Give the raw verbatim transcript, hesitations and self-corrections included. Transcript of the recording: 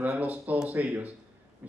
Todos ellos.